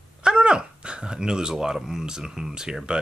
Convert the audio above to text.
I don't know. I know there's a lot of ums and hums here, but